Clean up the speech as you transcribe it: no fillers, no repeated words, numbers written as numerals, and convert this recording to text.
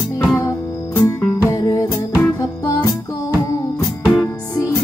Me up better than a cup of gold. See.